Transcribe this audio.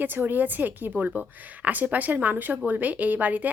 ছড়িয়েছে কি বলবো, আশেপাশের মানুষও বলবে এই বাড়িতে।